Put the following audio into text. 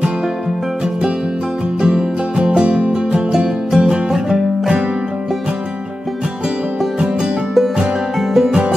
(no speech)